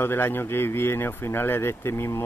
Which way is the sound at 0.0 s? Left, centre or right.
Left.